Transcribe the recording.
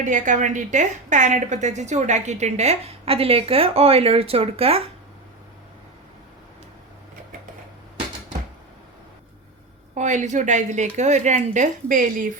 റെഡിയാക്കാൻ വേണ്ടിയിട്ട് പാൻ അടുപ്പത്ത് വെച്ച് ചൂടാക്കിയിട്ടുണ്ട്. അതിലേക്ക് ഓയിൽ ഒഴിച്ചു കൊടുക്കുക. Oil ചൂടായതിലേക്ക് 2 bay leaf.